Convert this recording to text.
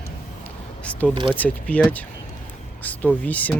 125, 108.